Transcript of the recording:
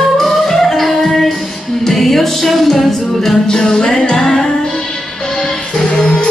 我的爱，没有什么阻挡着未来。